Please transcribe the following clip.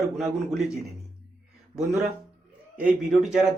গুণাগুণগুলি জেনে নিই। বন্ধুরা, এই ভিডিওটি যারা